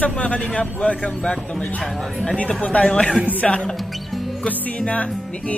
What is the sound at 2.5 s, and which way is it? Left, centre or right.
Speech, left.